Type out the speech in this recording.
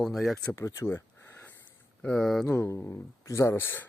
Як це працює. Ну, зараз.